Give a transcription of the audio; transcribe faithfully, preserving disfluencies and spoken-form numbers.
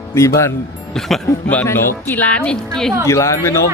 นี่บ้านบ้านบ้านนก กี่ล้านนี่กี่ กี่ล้านแม่นก